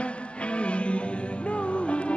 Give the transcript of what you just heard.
Hey, no.